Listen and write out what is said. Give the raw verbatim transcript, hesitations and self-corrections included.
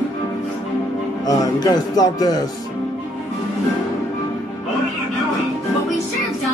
Alright, we gotta stop this. What are you doing? What we should have done.